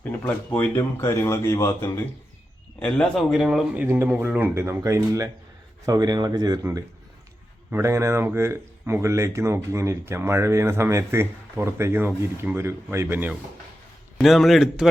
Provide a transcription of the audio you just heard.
പിന്നെ പ്ലഗ് പോയിന്റും കാര്യങ്ങളൊക്കെ ഈ ഭാഗത്തുണ്ട്. എല്ലാ സൗകര്യങ്ങളും ഇതിന്റെ മുകളിലുണ്ട്. നമുക്ക് അതിനുള്ള സൗകര്യങ്ങളൊക്കെ ചെയ്തിട്ടുണ്ട്. ഇവിടെ ഇങ്ങനെ നമുക്ക് മുകളിലേക്ക് നോക്കി ഇങ്ങനെ ഇരിക്കാം. മഴ പെയ്യുന്ന സമയത്ത് പുറത്തേക്ക് നോക്കി ഇരിക്കുമ്പോൾ ഒരു വൈബ് തന്നെയാവും. പിന്നെ നമ്മൾ എടുത്തു.